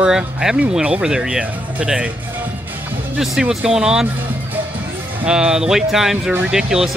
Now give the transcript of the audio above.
I haven't even went over there yet today. Just see what's going on. The wait times are ridiculous.